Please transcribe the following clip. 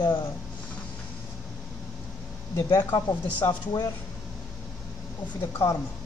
The backup of the software of the Karma.